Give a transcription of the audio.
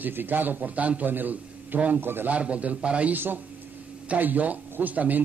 Crucificado, por tanto, en el tronco del árbol del paraíso, cayó justamente.